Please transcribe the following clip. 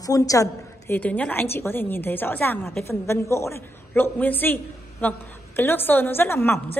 Phun trần thì thứ nhất là anh chị có thể nhìn thấy rõ ràng là cái phần vân gỗ này lộ nguyên si. Vâng, cái nước sơn nó rất là mỏng.